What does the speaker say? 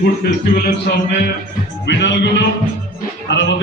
Food ফেস্টিভ্যালের সামনে মেডালগুলো আর আমাদের।